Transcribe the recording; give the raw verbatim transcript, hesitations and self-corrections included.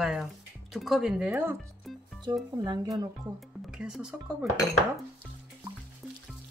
두 컵인데요. 조금 남겨놓고 이렇게 해서 섞어 볼게요.